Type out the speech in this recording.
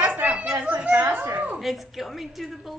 Yeah, it's going faster. It's coming to the balloon.